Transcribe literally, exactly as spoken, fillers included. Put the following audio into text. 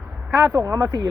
ค่าส่งเอามา